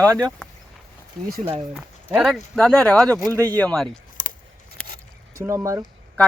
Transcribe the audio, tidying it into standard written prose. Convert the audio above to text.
રહેવા દો. તું શું લાવ્યો? અરે દાદા, રહેવા દો, ભૂલ થઈ ગઈ અમારી. શું નામ મારું?